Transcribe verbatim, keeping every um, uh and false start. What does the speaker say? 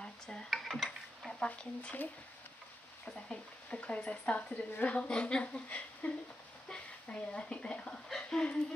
To get back into, because I think the clothes I started in are old. Oh yeah, I think they are.